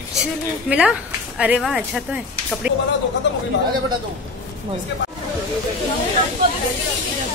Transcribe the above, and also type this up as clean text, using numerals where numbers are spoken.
चलो मिला, अरे वाह अच्छा तो है कपड़े।